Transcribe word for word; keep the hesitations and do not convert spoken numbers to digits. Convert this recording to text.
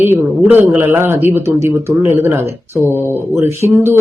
இவங்க ஊடகங்கள் எல்லாம் தீபத்தூண் தீபத்தூண்னு எழுதுனாங்க. சோ ஒரு ஹிந்து.